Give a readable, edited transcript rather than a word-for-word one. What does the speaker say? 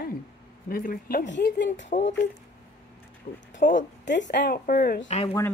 Move your hand. Okay, then pull this out first. I want to.